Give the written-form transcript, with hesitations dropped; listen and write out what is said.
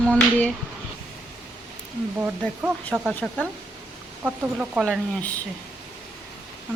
মন দিয়ে। বর দেখো সকাল সকাল কতগুলো কলা নিয়ে এসছে।